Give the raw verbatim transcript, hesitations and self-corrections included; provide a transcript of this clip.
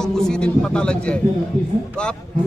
उसी दिन पता लग जाए। तो आप।